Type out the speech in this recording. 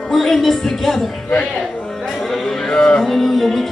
We're in this together. Hallelujah. Hallelujah. We